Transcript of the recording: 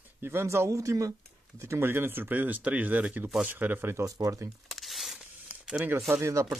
E vamos à última. Tem aqui umas grandes surpresas. 3-0 aqui do Paços Ferreira frente ao Sporting. Era engraçado ainda aparecer.